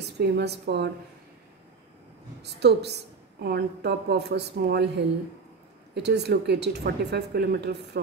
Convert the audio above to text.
Is famous for stupas on top of a small hill. It is located 45 km